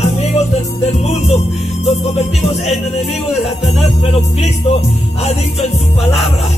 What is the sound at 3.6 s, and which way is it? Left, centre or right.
Speech, left.